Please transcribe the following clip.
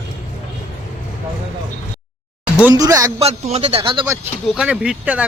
বন্ধুরা, একবার তোমাদের দেখাতে পাচ্ছি দোকানে ভিড়টা।